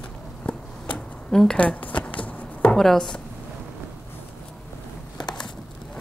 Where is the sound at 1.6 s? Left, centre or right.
Left.